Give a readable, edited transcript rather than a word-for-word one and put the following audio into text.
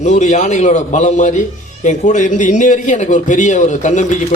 100 யானைகளோட பலம் மாதிரி என் கூட இருந்து இன்ன வரைக்கும் எனக்கு ஒரு பெரிய ஒரு தன்னம்பிக்கை.